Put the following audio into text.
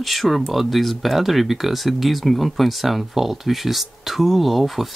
Not sure about this battery because it gives me 1.7 volt, which is too low for